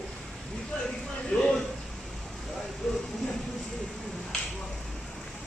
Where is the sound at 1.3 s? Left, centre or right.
Centre.